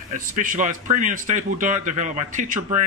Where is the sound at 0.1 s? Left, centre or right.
Right.